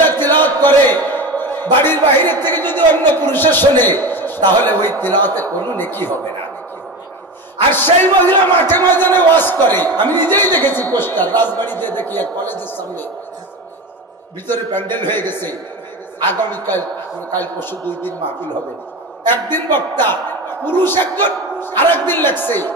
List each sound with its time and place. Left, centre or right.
0.2 s a sound: left
1.8 s a man's voice: left
7.7 s a man's voice: left
14.5 s a man's voice: left
19.3 s a man's voice: left